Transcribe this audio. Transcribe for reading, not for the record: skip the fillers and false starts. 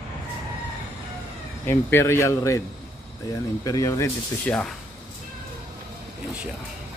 Imperial Red. Ayan, Imperial Red, ito siya. Ayan siya.